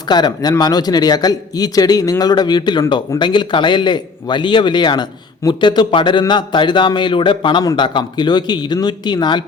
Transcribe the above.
നമസ്കാരം, ഞാൻ മനോജ് നെടിയാക്കൽ. ഈ ചെടി നിങ്ങളുടെ വീട്ടിലുണ്ടോ? ഉണ്ടെങ്കിൽ കളയല്ലേ, വലിയ വിലയാണ്. മുറ്റത്ത് പടരുന്ന തഴുതാമയിലൂടെ പണമുണ്ടാക്കാം. കിലോയ്ക്ക് 240